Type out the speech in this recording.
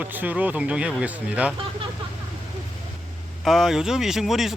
고추로 동정해 보겠습니다. 아, 요즘 이 식물이